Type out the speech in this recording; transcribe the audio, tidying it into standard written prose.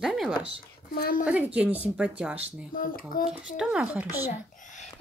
Да, милаш? Мама. Посмотри, какие они симпатяшные куколки. Что, моя хорошая?